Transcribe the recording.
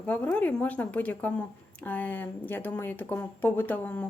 В Аврорі можна в будь-якому, я думаю, такому побутовому.